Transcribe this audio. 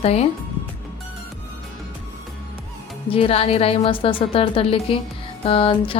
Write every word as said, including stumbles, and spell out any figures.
आहे. जिरा आणि राई मस्त असं तडतडले की छान.